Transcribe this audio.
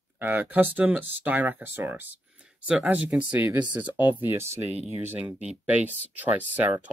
Custom Styracosaurus. So as you can see, this is obviously using the base Triceratops.